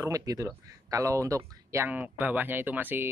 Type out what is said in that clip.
rumit gitu loh. Kalau untuk yang bawahnya itu masih